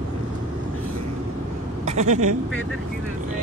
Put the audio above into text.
Peter.